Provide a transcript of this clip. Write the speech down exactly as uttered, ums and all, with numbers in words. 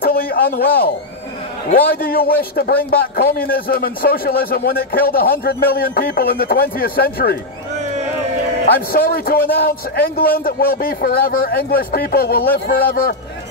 Unwell. Why do you wish to bring back communism and socialism when it killed a hundred million people in the twentieth century? I'm sorry to announce England will be forever. English people will live forever.